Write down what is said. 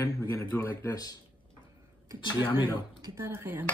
We're gonna do like this. It's yummy though. Kita ra kay ang.